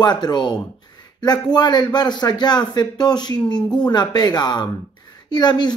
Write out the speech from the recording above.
La cual el Barça ya aceptó sin ninguna pega. Y la misma